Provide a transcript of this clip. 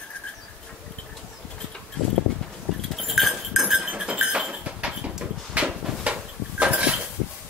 (no speech)